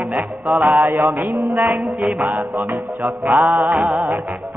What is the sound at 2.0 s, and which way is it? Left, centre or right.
Music, centre.